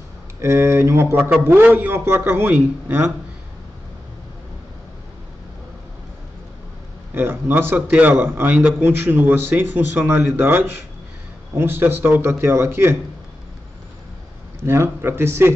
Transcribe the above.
Em uma placa boa e uma placa ruim, né? Nossa tela ainda continua sem funcionalidade. Vamos testar outra tela aqui, né? Para ter certeza.